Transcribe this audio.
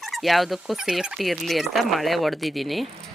ಯಾವುದಕ್ಕೂ ಸೇಫ್ಟಿ ಇರಲಿ ಅಂತ ಮಳೆ ಹೊಡೆದಿದ್ದೀನಿ.